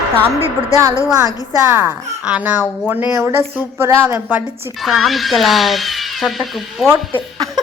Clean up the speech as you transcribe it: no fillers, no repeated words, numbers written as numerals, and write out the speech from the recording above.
தம்பி இப்படித்தான் அழுவான் அகிசா. ஆனால் உன்னைய விட சூப்பராக அவன் படித்து காமிக்கல சொட்டக்கு போட்டு.